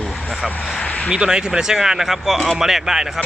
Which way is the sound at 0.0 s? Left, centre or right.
Centre.